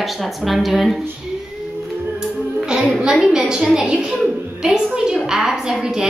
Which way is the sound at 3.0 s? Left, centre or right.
Centre.